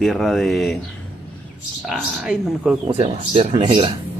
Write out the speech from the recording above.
Tierra de... Ay, no me acuerdo cómo se llama. Tierra negra.